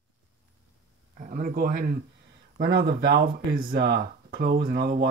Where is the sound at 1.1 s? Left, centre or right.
Right.